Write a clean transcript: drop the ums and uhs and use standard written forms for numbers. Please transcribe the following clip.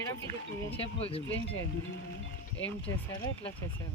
చెప్పు, ఎక్స్ప్లెయిన్ చేయండి, ఏం చేశారో, ఎట్లా చేశారు?